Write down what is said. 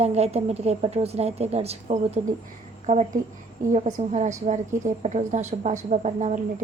విధంగా అయితే మీరు రేపటి రోజున అయితే గడిచిపోబోతుంది. కాబట్టి ఈ యొక్క సింహరాశి వారికి రేపటి రోజున శుభాశుభ పరిణామాలు.